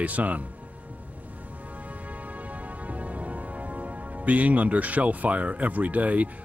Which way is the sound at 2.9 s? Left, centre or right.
Right.